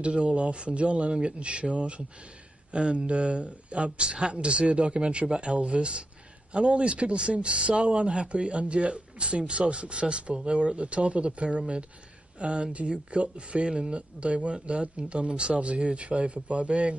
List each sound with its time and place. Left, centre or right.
0.0 s a man's voice: right
2.7 s a man's voice: right
7.5 s a man's voice: right
12.4 s a man's voice: right